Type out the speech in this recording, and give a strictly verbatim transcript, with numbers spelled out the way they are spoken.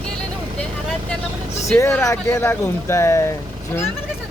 गेले नव्हते आणि त्यांना म्हणलं तुम्ही शेर अकेला घुमताय. आम्हाला कशाला?